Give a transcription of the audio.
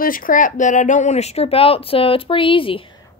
This crap that I don't want to strip out, so it's pretty easy.